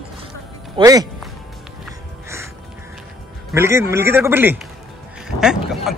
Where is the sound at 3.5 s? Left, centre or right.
Centre.